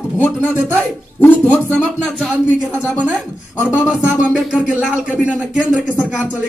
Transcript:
Vote ना देते, वो वोट से हम अपना आदमी के राजा बनाए और बाबा साहब अम्बेडकर के लाल के बिना न केंद्र के सरकार चले।